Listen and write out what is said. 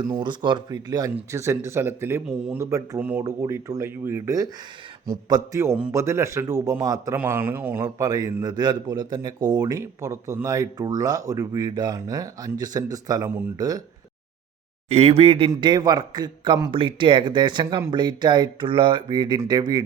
200 square ഫീറ്റിൽ 5 cent സ്ഥലത്തിൽ 3 ബെഡ്റൂമോട് കൂടിയിട്ടുള്ള ഈ വീട് 39 ലക്ഷം രൂപ മാത്രമാണ് ഓണർ പറയുന്നത്. അതുപോലെ തന്നെ കോണി പുറത്തുനിന്നായിട്ടുള്ള ഒരു വീടാണ്. 5 സെൻറ്റ് സ്ഥലമുണ്ട്. ഈ വീടിന്റെ വർക്ക് കംപ്ലീറ്റ്, ഏകദേശം കംപ്ലീറ്റ് ആയിട്ടുള്ള വീടിന്റെ.